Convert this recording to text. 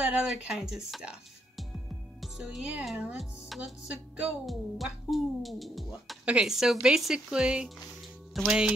That other kinds of stuff. So yeah, let's go. Wahoo! Okay, so basically the way